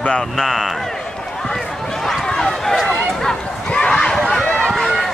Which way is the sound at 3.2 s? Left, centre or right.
Centre.